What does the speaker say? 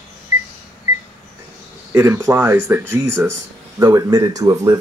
It implies that Jesus, though admitted to have lived